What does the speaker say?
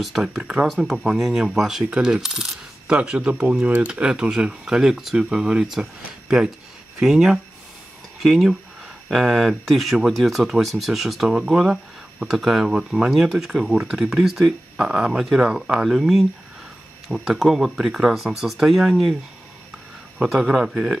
Стать прекрасным пополнением вашей коллекции. Также дополнивает эту же коллекцию, как говорится, 5 фенев 1986 года. Вот такая вот монеточка, гурт ребристый, а материал алюминий. Вот в таком вот прекрасном состоянии. Фотография.